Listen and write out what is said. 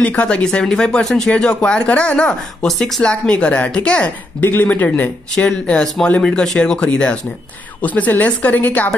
लिखा था कि 75% शेयर जो अक्वायर करा है ना वो 6 लाख में करा है, ठीक है। बिग लिमिटेड ने share small limited का शेयर को खरीदा है उसने, उसमें से लेस करेंगे।